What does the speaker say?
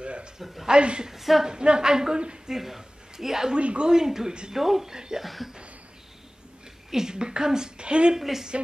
Sir, no, I'm going to, I will go into it. Don't. It becomes terribly simple.